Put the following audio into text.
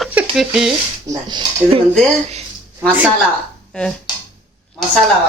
இந்த இது வந்து மசாலா. மசாலா.